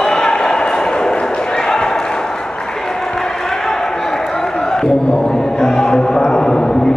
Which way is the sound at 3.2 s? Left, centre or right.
Centre.